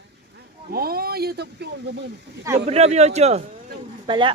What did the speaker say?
อ๋อ ยืดตกโจรกับมึง อย่าไปเริ่มโยเจอไปแล้ว